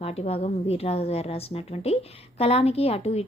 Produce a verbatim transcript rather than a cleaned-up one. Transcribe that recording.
పాఠ్యభాగం వీర్రాజు గారు రాసినటువంటి కలానికి అటు.